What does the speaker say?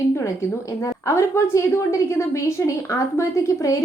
പിന്തുണയ്ക്കുന്നു. എന്നാൽ അവരിപ്പോൾ ചെയ്തുകൊണ്ടിരിക്കുന്ന ഭീഷണി ആത്മഹത്യക്ക്.